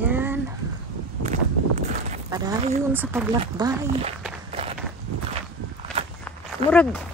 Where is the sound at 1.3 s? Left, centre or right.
Centre.